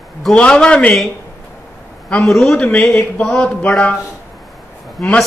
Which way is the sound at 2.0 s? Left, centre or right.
Centre.